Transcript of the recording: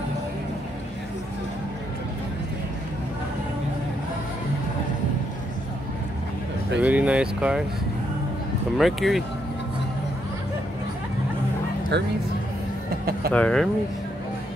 Really nice cars. A Mercury. Hermes? A Hermes.